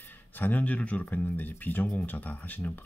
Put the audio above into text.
4년제를 졸업했는데 이제 비전공자다 하시는